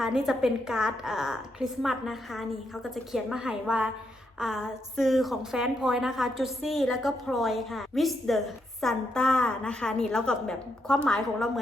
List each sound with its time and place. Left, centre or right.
0.0 s a woman's voice: centre